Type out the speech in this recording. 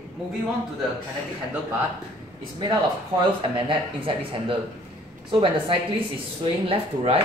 Moving on to the kinetic handle part, it's made out of coils and magnet inside this handle. So when the cyclist is swaying left to right,